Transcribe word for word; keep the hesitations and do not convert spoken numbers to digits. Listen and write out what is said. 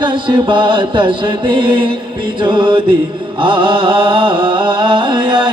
আকাশ বাতাস দেখবি যদি আয়।